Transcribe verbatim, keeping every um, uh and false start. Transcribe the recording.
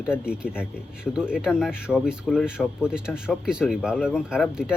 দুইটা দিকই থাকে। শুধু এটা না, সব স্কুলের, সব প্রতিষ্ঠান, সব কিছুরই ভালো এবং খারাপ দুইটা।